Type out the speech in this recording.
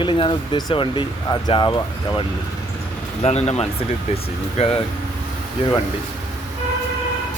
ഞാൻ ഉദ്ദേശിച്ച വണ്ടി ആ ജാവ വണ്ടി. ഇതാണ് എന്റെ മനസ്സിൽ ഉദ്ദേശിച്ചത്. എനിക്ക് ഈ ഒരു വണ്ടി.